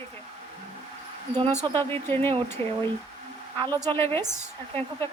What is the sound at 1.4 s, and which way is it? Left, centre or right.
Speech, right.